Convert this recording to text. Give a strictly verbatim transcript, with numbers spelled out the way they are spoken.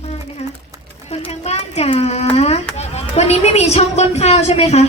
มากนะคะ คนทางบ้านจ๋า วันนี้ไม่มีช่องต้นข้าวใช่ไหมคะ